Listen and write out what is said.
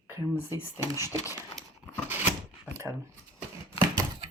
Kırmızı istemiştik. Bakalım.